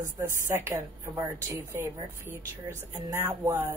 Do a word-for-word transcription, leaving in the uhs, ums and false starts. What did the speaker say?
The second of our two favorite features, and that was.